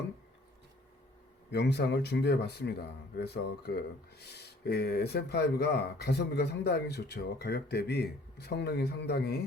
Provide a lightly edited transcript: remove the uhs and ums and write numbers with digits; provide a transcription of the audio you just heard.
영상을 준비해 봤습니다. 그래서 SM5가 가성비가 상당히 좋죠. 가격 대비 성능이 상당히.